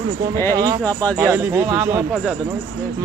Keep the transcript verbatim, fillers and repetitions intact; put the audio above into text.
É isso, rapaziada. Vamos lá, mano. Rapaziada, não esquece.